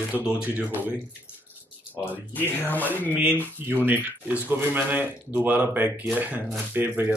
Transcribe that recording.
ये तो दो चीज़ें हो गई। और ये है हमारी मेन यूनिट, इसको भी मैंने दोबारा पैक किया है, टेप वगैरह।